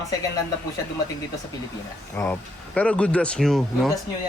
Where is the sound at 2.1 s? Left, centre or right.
Centre.